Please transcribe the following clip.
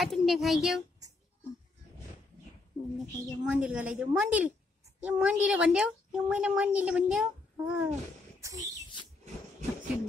Cartoon देखाइदेऊ, देखाइदेऊ, मन्दिर गलाइदेऊ, मन्दिर, यो मन्दिर भनिदेऊ, यो मैले मन्दिर भनिदेऊ। हो।